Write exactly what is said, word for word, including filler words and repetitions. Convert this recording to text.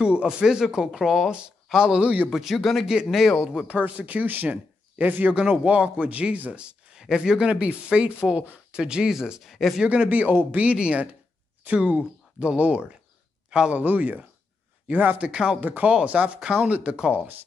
To a physical cross, hallelujah, but you're gonna get nailed with persecution if you're gonna walk with Jesus, if you're gonna be faithful to Jesus, if you're gonna be obedient to the Lord. Hallelujah. You have to count the cost. I've counted the cost.